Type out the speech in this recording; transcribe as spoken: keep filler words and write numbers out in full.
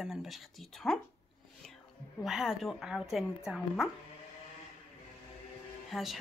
الثمن باش خديتهم. وهادو عاوتاني حتى هما، ها.